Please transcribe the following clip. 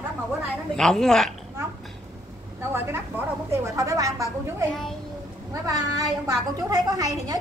Đó mà bữa nay nó đi nóng quá. Nóng. Đâu rồi cái nắp bỏ đâu mất tiêu rồi. Thôi bye bye ông bà cô chú đi. Bye bye ông bà cô chú, thấy có hay thì nhớ.